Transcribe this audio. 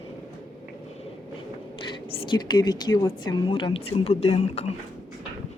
Скільки віків оцим мурам, цим будинкам.